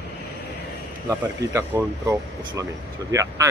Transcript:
La partita contro, o solamente, servirà.